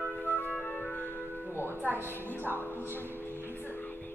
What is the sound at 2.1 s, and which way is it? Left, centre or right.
Speech, left.